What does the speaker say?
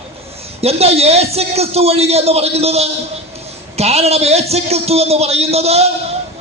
എന്താ യേശുക്രിസ്തു ഒഴികെ എന്ന് പറയുന്നത്? കാരണം യേശുക്രിസ്തു എന്ന് പറയുന്നത്